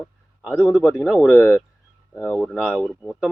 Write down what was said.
அது வந்து பார்த்திங்கன்னா ஒரு மொத்தமாக.